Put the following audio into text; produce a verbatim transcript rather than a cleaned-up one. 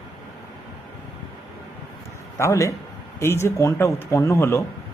তাহলে এই যে কোণটা উৎপন্ন হলো।